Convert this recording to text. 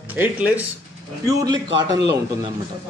8 layers purely కాటన్లో ఉంటుంది అనమాట.